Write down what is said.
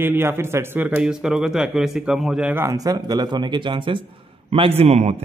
या फिर set square का यूज करोगे तो एक्यूरेसी कम हो जाएगा, आंसर गलत होने के चांसेस मैक्सिमम होते हैं।